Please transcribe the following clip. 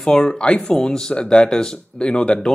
For iPhones that is, that don't